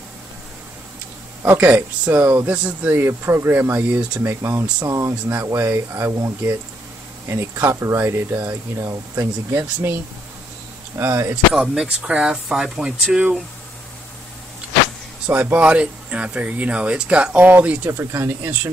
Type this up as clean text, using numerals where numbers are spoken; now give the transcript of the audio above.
Okay, so this is the program I use to make my own songs, and that way I won't get any copyrighted, you know, things against me. It's called Mixcraft 5.2. So I bought it, and I figured, you know, it's got all these different kind of